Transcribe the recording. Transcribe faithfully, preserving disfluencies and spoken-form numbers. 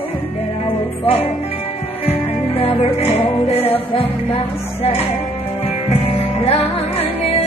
That I will fall. I never thought that I found myself lying.